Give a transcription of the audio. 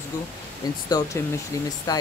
Więc to, o czym myślimy, staje.